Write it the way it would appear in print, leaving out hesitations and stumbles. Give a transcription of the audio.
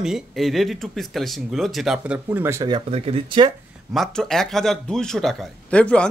আমি এই ready to piece কালেকশনগুলো যেটা আপনাদের পূর্ণিমা শাড়ি আপনাদেরকে দিচ্ছে মাত্র 1200 টাকায়। তো এভরিওয়ান,